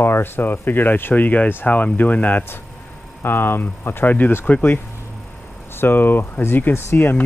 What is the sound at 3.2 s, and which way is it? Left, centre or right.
Speech, left.